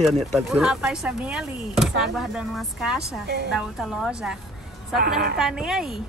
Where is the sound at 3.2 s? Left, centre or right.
Right.